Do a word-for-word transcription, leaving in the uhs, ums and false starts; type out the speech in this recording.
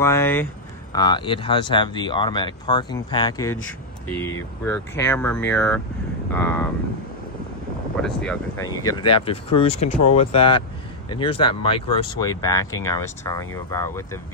Uh, it does have the automatic parking package, the rear camera mirror. Um, what is the other thing? You get adaptive cruise control with that. And here's that micro suede backing I was telling you about with the